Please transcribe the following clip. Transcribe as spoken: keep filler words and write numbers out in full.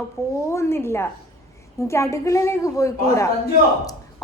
പോകുന്നില്ല. എനിക്ക് അടുക്കളയിലേക്ക് പോയിക്കൂടാ.